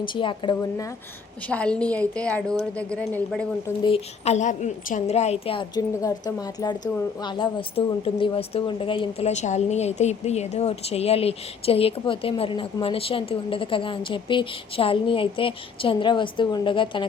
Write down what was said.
అక్కడ ఉన్న శాలిని అయితే ఆ డోర్ దగ్గర నిలబడి ఉంటుంది. అలా చంద్ర అయితే అర్జున్ గారితో మాట్లాడుతూ అలా వస్తూ ఉంటుంది. వస్తూ ఉండగా ఇంతలో శాలిని అయితే ఇప్పుడు ఏదో ఒకటి చెయ్యాలి, చేయకపోతే మరి నాకు మనశ్శాంతి ఉండదు కదా అని చెప్పి శాలిని అయితే చంద్ర వస్తూ ఉండగా తన.